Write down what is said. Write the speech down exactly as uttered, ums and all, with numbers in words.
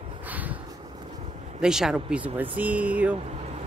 Deixar o piso vazio.